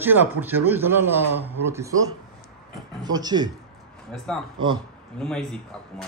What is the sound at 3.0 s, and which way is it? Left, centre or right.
Speech, centre.